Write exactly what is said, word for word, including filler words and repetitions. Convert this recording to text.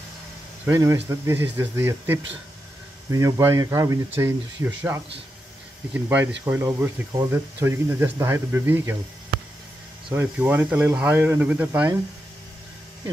So anyways, that this is just the tips when you're buying a car, when you change your shocks, you can buy these coilovers, they call it, so you can adjust the height of your vehicle. So if you want it a little higher in the winter time, you